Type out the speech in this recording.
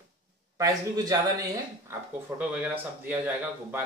Price भी कुछ ज़्यादा नहीं है, आपको फोटो वगैरह सब दिया जाएगा, गुब्बारे।